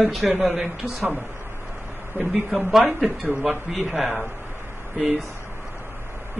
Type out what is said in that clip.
Journal entry summary. When we combine the two, what we have is